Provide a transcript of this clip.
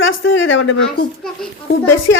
আস্তে হয়ে গেছে, মানে খুব খুব বেশি।